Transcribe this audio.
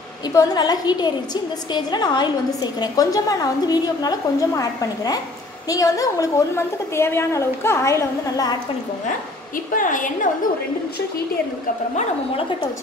இப்போ வந்து நல்லா ஹீட் ஏறிடுச்சு. இந்த ஸ்டேஜில் நான் ஆயில் வந்து சேர்க்குறேன். கொஞ்சமாக நான் வந்து வீடியோக்குனால கொஞ்சமாக ஆட் பண்ணிக்கிறேன். நீங்கள் வந்து உங்களுக்கு 1 மந்த்துக்கு தேவையான அளவுக்கு ஆயிலை வந்து நல்லா ஆட் பண்ணிக்கோங்க. இப்போ எண்ணெய் வந்து ஒரு 2 நிமிஷம் ஹீட் ஏறினதுக்கப்புறமா நம்ம முளைக்கட்டை வச்சு.